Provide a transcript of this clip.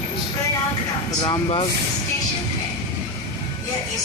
Prayagraj Rambagh station है।